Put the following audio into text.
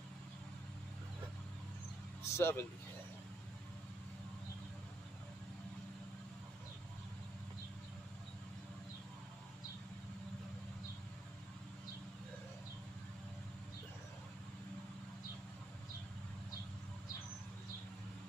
70.